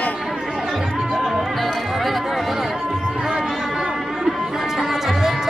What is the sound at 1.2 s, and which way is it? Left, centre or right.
Music, centre.